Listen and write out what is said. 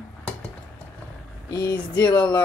И сделала.